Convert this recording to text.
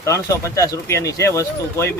350 રૂપિયાની છે વસ્તુ કોઈ.